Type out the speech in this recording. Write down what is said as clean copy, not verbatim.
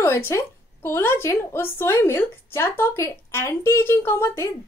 রয়েছে কোলাজেন ও সোয় মিল্ক, যা ত্বকের অ্যান্টি এজিং কমাতে।